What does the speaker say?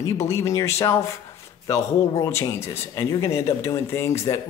When you believe in yourself, the whole world changes, and you're going to end up doing things that